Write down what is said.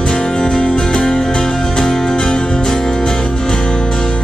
(no speech)